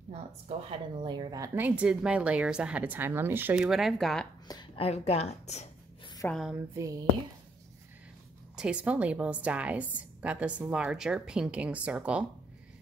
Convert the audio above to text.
Now let's go ahead and layer that. And I did my layers ahead of time. Let me show you what I've got. I've got from the Tasteful Labels dies, got this larger pinking circle.